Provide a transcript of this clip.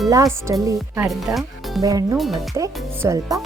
ಲಾಸ್ಟಲ್ಲಿ ಅರ್ಧ ನಿಂಬೆಹಣ್ಣು ಮತ್ತು ಸ್ವಲ್ಪ.